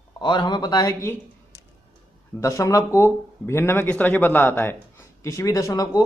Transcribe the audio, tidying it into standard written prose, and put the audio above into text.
और हमें पता है कि दशमलव को भिन्न में किस तरह से बदला जाता है। किसी भी दशमलव को।